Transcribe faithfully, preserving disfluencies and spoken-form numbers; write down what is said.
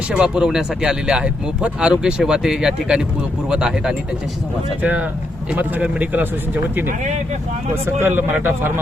सेवा पुरवण्यासाठी आलेले आहेत. मोफत आरोग्य सेवा ते या ठिकाणी पु- पुरवत आहेत आणि त्यांच्याशी संवाद साधत. त्या अहमदनगर मेडिकल असोसिएशनच्या वतीने व सकल मराठा फार्मा.